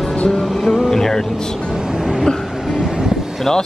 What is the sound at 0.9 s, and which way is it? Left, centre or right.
Speech, centre.